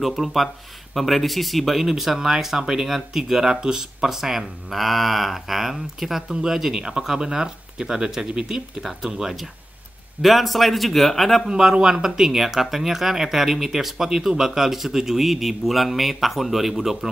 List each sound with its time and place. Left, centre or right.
0.0 s speech: centre
10.2 s speech: centre
11.4 s speech: centre